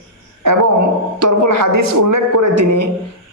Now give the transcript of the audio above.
এবং তরফুল হাদিস উল্লেখ করে তিনি।